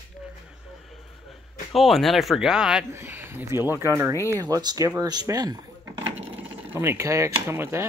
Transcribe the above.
Oh, and then I forgot, if you look underneath, let's give her a spin. How many kayaks come with that?